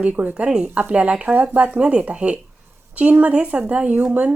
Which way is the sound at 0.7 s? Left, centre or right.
Right.